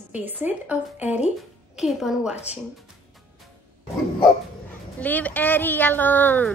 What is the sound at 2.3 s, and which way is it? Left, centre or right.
Speech, left.